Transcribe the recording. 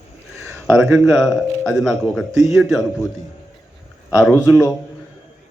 ఆ రకంగా అది నాకు ఒక తీయటి అనుభూతి. ఆ రోజుల్లో.